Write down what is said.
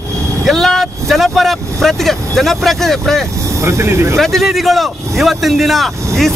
ಎಲ್ಲ ಜನಪರ ಪ್ರತಿನಿಧಿಗಳು ಇವತ್ತಿನ ದಿನ ಈ.